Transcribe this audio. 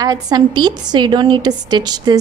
Add some teeth, so you don't need to stitch this.